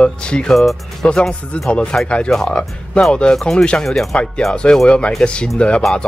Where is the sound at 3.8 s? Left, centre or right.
Centre.